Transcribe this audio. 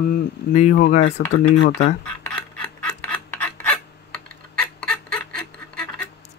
नहीं होगा ऐसा तो नहीं होता है।